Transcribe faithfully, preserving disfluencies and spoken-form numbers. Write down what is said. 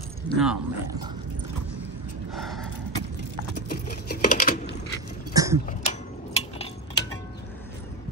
Oh man.